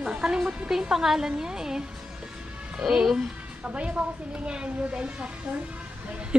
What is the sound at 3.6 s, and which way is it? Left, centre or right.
A woman's voice, right.